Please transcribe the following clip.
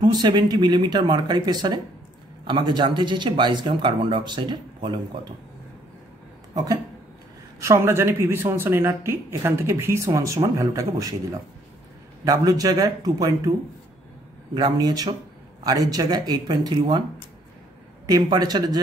270 millimetre mercury প্রেসারে আমাকে জানতে চেয়েছে 22 গ্রাম কার্বন ডাইঅক্সাইডের ভলিউম কত। ওকে, সো আমরা জানি পিভি সমান সমান এনআরটি, এখান থেকে ভি সমান সমান ভ্যালুটাকে বসিয়ে দিলাম। ডাব্লুর জায়গায় 2.2 গ্রাম নিয়েছো, আর এর জায়গায় 8.31, টেম্পারেচারের।